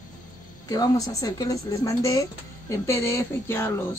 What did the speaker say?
Que vamos a hacer, que les mandé en PDF ya los